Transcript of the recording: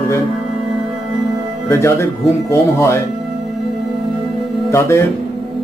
করবেন। এটা যাদের ঘুম কম হয় তাদের।